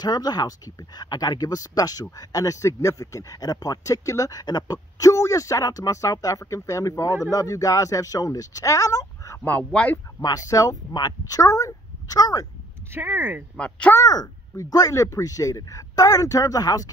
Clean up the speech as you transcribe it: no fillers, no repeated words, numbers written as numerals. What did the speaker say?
terms of housekeeping, I got to give a special and a significant and a particular and a peculiar shout out to my South African family for all the love you guys have shown this channel, my wife, myself, my children. My churn. We greatly appreciate it. Third, in terms of housekeeping,